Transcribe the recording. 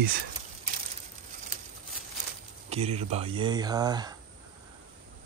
Get it about yay high.